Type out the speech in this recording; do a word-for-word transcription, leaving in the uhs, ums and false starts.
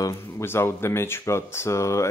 Without damage, but uh,